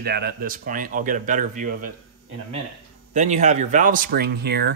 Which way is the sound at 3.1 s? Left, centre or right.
Centre.